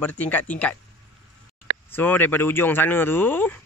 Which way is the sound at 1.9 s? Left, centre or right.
Centre.